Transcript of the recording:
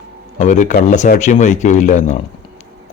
അവർ കള്ളസാക്ഷ്യം വഹിക്കുകയില്ല എന്നാണ്.